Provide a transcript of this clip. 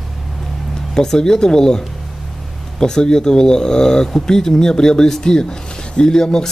Посоветовала купить мне, приобрести или.